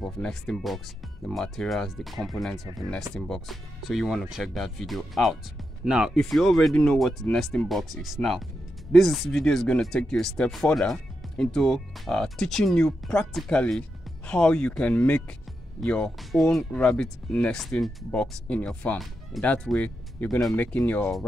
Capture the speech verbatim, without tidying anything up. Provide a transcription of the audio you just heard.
Of nesting box, the materials, the components of the nesting box. So you want to check that video out. Now, if you already know what the nesting box is, now this video is going to take you a step further into uh, teaching you practically how you can make your own rabbit nesting box in your farm. In that way, you're going to making your